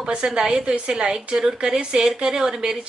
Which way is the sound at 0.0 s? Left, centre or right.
Right.